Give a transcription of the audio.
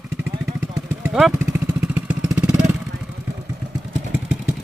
ครับ